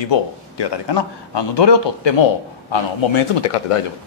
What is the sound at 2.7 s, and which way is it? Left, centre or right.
Speech, left.